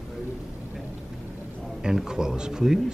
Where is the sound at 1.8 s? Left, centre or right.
Centre.